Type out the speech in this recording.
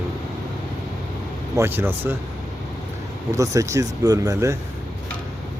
Makinası. Burada 8 bölmeli.